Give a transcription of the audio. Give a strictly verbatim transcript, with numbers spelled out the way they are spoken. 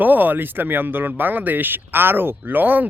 দল ইসলামী আন্দোলন বাংলাদেশ আরও লং।